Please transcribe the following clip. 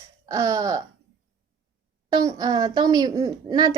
ต้องมีน่าจะ